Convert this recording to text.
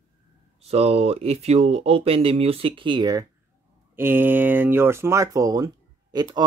So if you open the music here in your smartphone, it